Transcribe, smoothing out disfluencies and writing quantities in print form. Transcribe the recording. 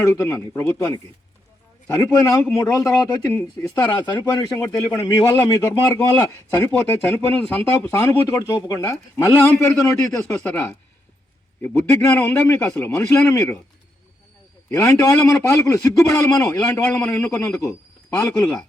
అడుగుతున్నాను ఈ ప్రభుత్వానికి. చనిపోయిన ఆమెకు 3 రోజుల తర్వాత వచ్చి ఇస్తారా? చనిపోయిన విషయం కూడా తెలియకుండా మీ వల్ల, మీ దుర్మార్గం వల్ల చనిపోతే చనిపోయిన సానుభూతి కూడా చూపకుండా మళ్ళీ ఆమె పేరుతో నోటీస్ తీసుకొస్తారా? ఈ బుద్ధి జ్ఞానం ఉందా మీకు అసలు? మనుషులైనా మీరు? ఇలాంటి వాళ్ళు మన పాలకులు, సిగ్గుపడాలి మనం ఇలాంటి వాళ్ళు మనం ఎన్నుకున్నందుకు పాలకులుగా.